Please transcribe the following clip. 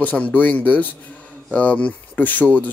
I'm doing this to show.